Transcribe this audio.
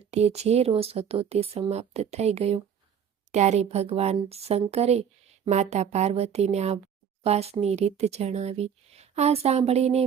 પ્રત્યે જે રોષ હતો તે સમાપ્ત થઈ ગયો. ત્યારે ભગવાન શંકરે માતા પાર્વતીને આ ઉપવાસની રીત જણાવી. આ સાંભળીને